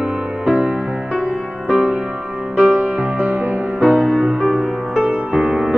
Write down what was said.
(no speech)